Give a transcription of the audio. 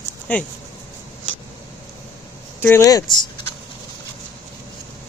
Hey. Three lids.